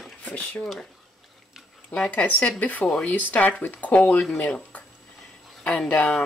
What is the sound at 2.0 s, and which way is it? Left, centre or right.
Speech, left.